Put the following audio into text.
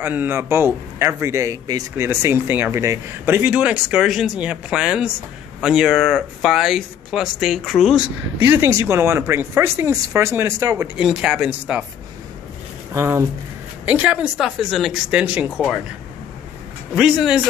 On the boat every day, basically the same thing every day. But if you're doing excursions and you have plans on your 5+ day cruise, these are things you're going to want to bring. First things first, I'm going to start with in-cabin stuff. In-cabin stuff is an extension cord. Reason is